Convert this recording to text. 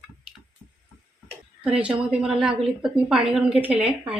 तर ह्याच्यामध्ये मला लागेल इतपत मी पाणी घालून घेतलेलं आहे. आणि